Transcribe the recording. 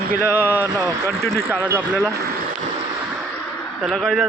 Continue चालायचं आपल्याला. त्याला काय.